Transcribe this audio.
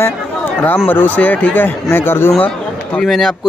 राम भरोसे है, ठीक है, मैं कर दूंगा। अभी मैंने आपको।